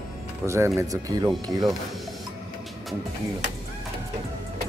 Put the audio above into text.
Cos'è? Mezzo chilo, un chilo? Un chilo.